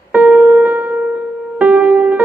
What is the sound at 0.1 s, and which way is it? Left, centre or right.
Music, right.